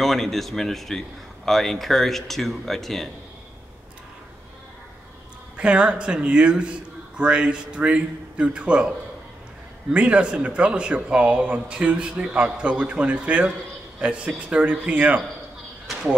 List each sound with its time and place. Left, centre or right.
0.0 s a man's voice: centre
5.6 s a man's voice: centre
9.9 s speech: centre